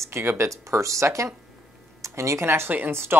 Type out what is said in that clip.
gigabits per second. And you can actually install